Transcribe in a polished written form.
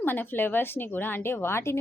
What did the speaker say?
మన ఫ్లవర్స్ని కూడా అంటే వాటిని.